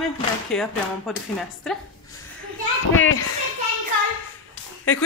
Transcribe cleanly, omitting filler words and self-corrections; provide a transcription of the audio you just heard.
Dai che apriamo un po' di finestre. E